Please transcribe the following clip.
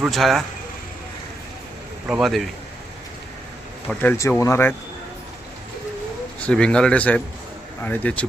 छाया प्रभादेवी हॉटेलचे ओनर आहेत श्री भिंगारडे साहेब आणि ते.